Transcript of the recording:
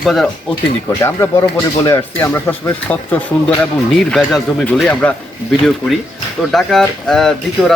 বাজার অতি নিকটে। আমরা বড় বলে বলে আসছি, আমরা সবসময় স্বচ্ছ, সুন্দর এবং নির্ভেজাল জমিগুলোই আমরা ভিডিও করি। তো ঢাকার দ্বিতীয়।